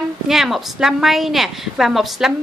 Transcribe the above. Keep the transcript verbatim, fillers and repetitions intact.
Nha, một slime mây nè và một slime.